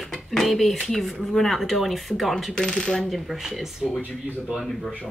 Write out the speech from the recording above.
Maybe if you've run out the door and you've forgotten to bring your blending brushes. But would you use a blending brush on